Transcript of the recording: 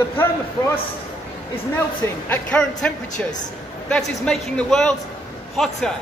The permafrost is melting at current temperatures. That is making the world hotter.